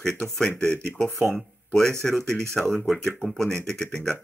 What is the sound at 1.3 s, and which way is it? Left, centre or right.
Speech, centre.